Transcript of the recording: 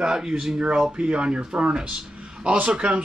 Without using your LP on your furnace. Also comes